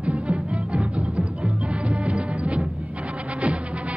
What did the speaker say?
(no speech)